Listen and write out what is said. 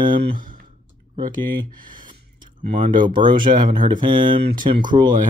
Rookie. Armando Broja, haven't heard of him. Tim Krul, I